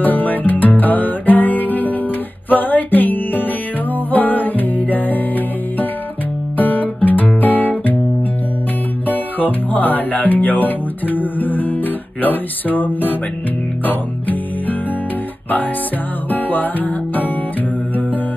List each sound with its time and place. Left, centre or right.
0.0 s music: left
6.6 s guitar: left
9.0 s music: left
16.3 s music: left